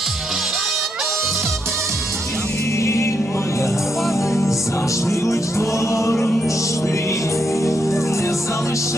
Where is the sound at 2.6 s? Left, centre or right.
Left.